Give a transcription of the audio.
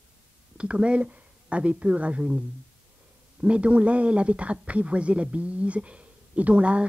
qui, comme elle, avait peu rajeuni, mais dont l'aile avait apprivoisé la bise et dont la